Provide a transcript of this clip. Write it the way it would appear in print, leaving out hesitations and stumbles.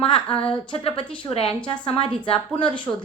छत्रपती शिवरायांच्या समाधीचा पुनर्शोध.